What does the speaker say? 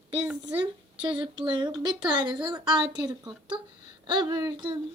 Bizim çocukların bir tanesinin anteni koptu. Öbürünün.